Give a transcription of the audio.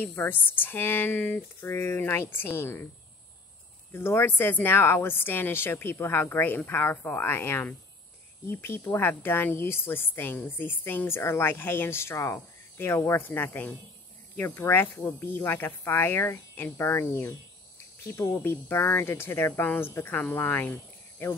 Verse 10 through 19. The Lord says, now I will stand and show people how great and powerful I am. You people have done useless things. These things are like hay and straw. They are worth nothing. Your breath will be like a fire and burn you. People will be burned until their bones become lime. They will